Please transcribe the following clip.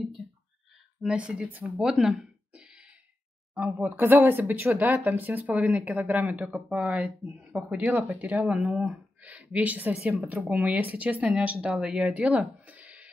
Видите, она сидит свободно. Вот. Казалось бы, что, да, там 7,5 килограмма только похудела, потеряла, но вещи совсем по-другому. Я, если честно, не ожидала. Я одела.